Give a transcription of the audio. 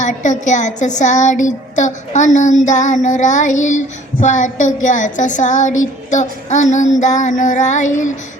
फाटक्याच साडीत आनंदान राहील, फाटक्याचा साडीत आनंदान राहील.